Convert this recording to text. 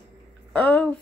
Oh.